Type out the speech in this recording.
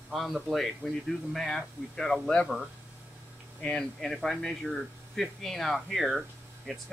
on the blade. When you do the math, we've got a lever, and if I measure 15 out here, it's